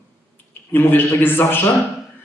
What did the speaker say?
Nie mówię, że tak jest zawsze.